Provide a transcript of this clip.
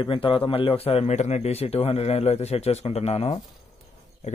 అయిపోయిన తర్వాత మళ్ళీ ఒకసారి మీటర్ని DC 200 రేంజ్లో అయితే సెట్ చేసుకుంటున్నాను.